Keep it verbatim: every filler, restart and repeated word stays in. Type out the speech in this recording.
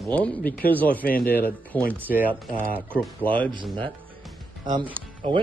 Because I found out it points out uh, crook globes and that, um, I went